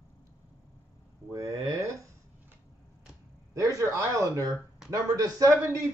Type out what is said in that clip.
With, there's your Islander, number to 75.